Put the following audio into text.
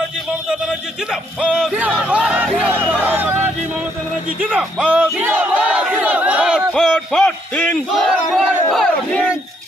মমতা ব্যানার্জি জিন্দাবাদ। মমতা ব্যানার্জি জিন্দাবাদ। Vote vote vote দিন।